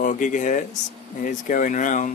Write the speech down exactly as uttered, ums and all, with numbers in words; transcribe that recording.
gigahertz. It is going round.